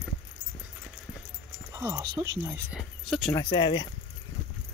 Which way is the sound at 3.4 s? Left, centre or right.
Centre.